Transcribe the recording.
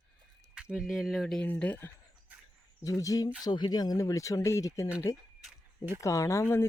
വലിയെല്ലാം ഇവിടെയുണ്ട്. ജൂജിയും സോഹിതയും അങ്ങനെ വിളിച്ചുകൊണ്ടേ ഇരിക്കുന്നുണ്ട്. ഇത് കാണാൻ വന്നിട്ട്.